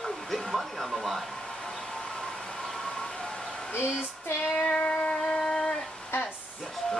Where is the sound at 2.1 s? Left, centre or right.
Centre.